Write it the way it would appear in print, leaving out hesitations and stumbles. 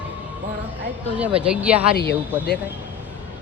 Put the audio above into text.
પણ કાંઈક તો છે ભાઈ, જગ્યા સારી છે, ઉપર દેખાય.